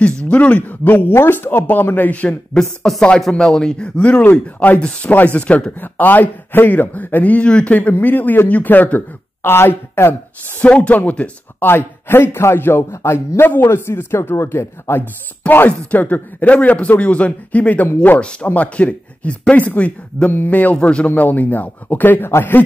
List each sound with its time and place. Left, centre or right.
0.0 s speech: centre; by 10.1 s left
10.6 s speech: centre